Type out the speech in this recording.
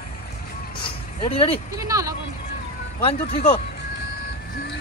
Ready, ready. 1, 2, 3, go.